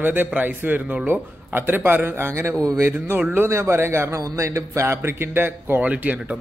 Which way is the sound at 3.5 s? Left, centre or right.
Right.